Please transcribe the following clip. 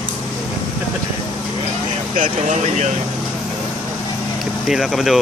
เกิดตัวไม่เยอะ นี่เราก็มาดู